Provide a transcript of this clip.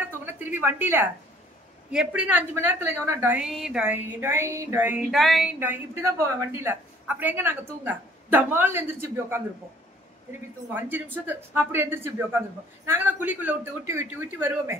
தூங்கினா திரும்பி வண்டியில எப்படின்னா 5 மணி நேரத்துல எங்க tie tie tie tie tie tie இப்படிதான் போவேன் வண்டியில. அப்புறம் எங்க நாங்க தூங்க, டமால்னு எந்திரிச்சு இப்படி உட்காந்துருப்போம். திருப்பி தூங்குவோம் 5 நிமிஷத்து, அப்படி எந்திரிச்சு இப்படி உட்காந்துருப்போம். நாங்க தான் குழிக்குள்ள விட்டு விட்டு விட்டு விட்டு வருவோமே.